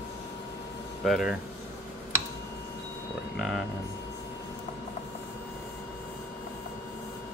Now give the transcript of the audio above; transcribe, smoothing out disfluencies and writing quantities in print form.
Better. 49.